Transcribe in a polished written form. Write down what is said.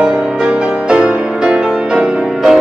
(no speech)